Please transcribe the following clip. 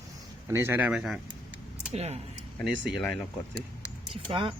อันนี้ใช้ได้ไหมช่าง ไม่ได้ อันนี้สีอะไรเรากดสิ สีฟ้า